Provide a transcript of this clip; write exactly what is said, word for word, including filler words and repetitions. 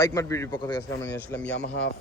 Bike mart বিডির পক্ষ থেকে আজকে আমরা নিয়ে আসলাম ইয়ামাহা।